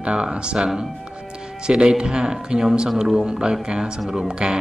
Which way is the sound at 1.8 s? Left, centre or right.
Right.